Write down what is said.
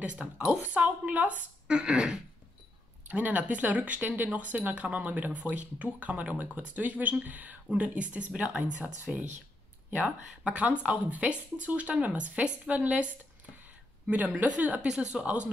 Das dann aufsaugen lasse. Wenn dann ein bisschen Rückstände noch sind, dann kann man mal mit einem feuchten Tuch, kann man da mal kurz durchwischen und dann ist es wieder einsatzfähig. Ja, man kann es auch im festen Zustand, wenn man es fest werden lässt, mit einem Löffel ein bisschen so außen.